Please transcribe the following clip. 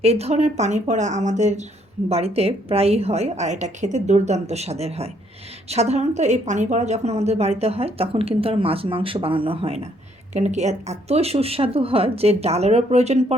এই ধরনের পানি পড়া আমাদের বাড়িতে প্রায়ই হয় আর এটা খেতে দুর্দান্ত স্বাদের হয়। সাধারণত এই পানি পড়া যখন আমাদের বাড়িতে হয় তখন কিন্তু আর মাছ মাংস বানানো হয় না, কেন কি এতই সুস্বাদু হয় যে ডালেরও প্রয়োজন পড়ে।